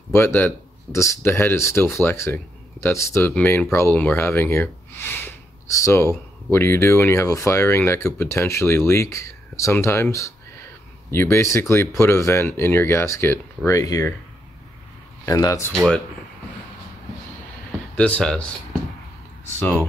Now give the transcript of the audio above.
But the head is still flexing. That's the main problem we're having here. So what do you do when you have a FireRing that could potentially leak sometimes? You basically put a vent in your gasket right here. And that's what this has. So